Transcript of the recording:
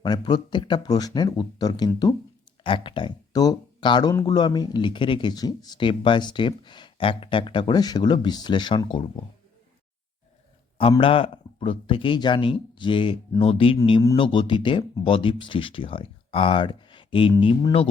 মানে প্রত্যেকটা প্রশ্নের উত্তর কিন্তু একটাই। তো কারণগুলো আমি লিখে রেখেছি, step by step একটা একটা করে সেগুলো বিশ্লেষণ করব। আমরা প্রত্যেকেই জানি যে নদীর নিম্ন গতিতে বদ্বীপ সৃষ্টি হয়, আর এই নিম্ন